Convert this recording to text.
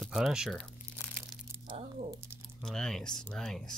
The Punisher. Oh. Nice, nice.